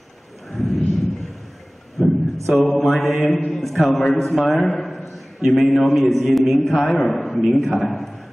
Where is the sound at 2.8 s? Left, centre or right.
Centre.